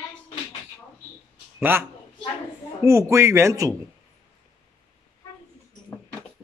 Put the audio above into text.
来，物归原主。